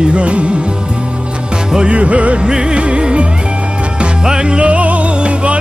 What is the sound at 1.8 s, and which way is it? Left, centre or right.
Music, right.